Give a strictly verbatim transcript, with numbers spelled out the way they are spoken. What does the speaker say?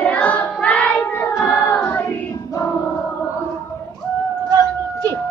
Oh, Christ the Lord is born.